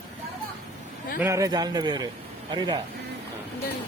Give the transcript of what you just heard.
ഇവനറിയാ ചാനലിന്റെ പേര് അറിയില്ല.